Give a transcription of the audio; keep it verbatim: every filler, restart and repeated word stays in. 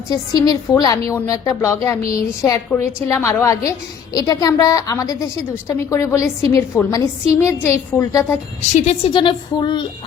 হচ্ছে সিমের ফুল। আমি অন্য একটা ব্লগে আমি শেয়ার করেছিলাম আরও আগে। এটাকে আমরা আমাদের দেশে দুষ্টামি করে বলি সিমের ফুল, মানে সিমের যেই ফুলটা থাকে শীতের সিজনে ফুল।